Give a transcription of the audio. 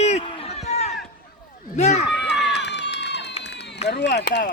На! Хорош, Дава.